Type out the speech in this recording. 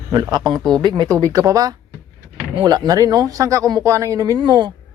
Wala ka pang tubig. May tubig ka pa ba? Wala na rin, oh. Saan ka kumukuha ng inumin mo?